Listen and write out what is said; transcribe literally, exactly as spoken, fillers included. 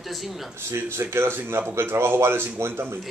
Sin nada. Si, se queda sin nada porque el trabajo vale cincuenta mil.